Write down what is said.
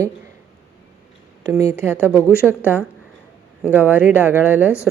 तुम्ही इथे आता बघू शकता गवारी डागाळायला.